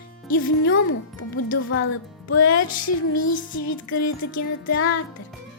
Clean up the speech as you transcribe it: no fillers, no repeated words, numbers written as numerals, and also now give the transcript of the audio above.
І в ньому побудували перший в місті відкритий кінотеатр.